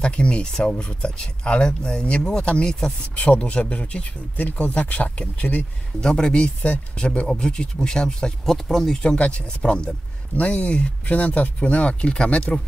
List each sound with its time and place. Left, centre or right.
0.0 s speech: left
6.0 s speech: centre
8.5 s speech: centre
9.0 s speech: left